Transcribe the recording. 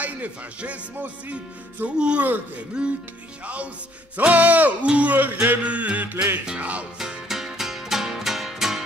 Faschismus sieht so urgemütlich aus, so urgemütlich aus.